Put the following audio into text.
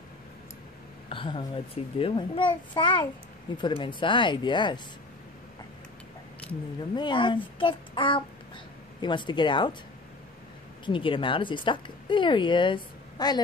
What's he doing? Inside. You put him inside, yes. Little man. Let's get out. He wants to get out? Can you get him out? Is he stuck? There he is. Hi,